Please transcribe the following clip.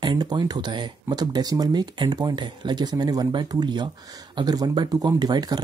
And point होता है, मतलब डेसिमल में एक एंड पॉइंट है। लाइक जैसे मैंने 1/2 लिया, अगर 1/2 को हम डिवाइड कर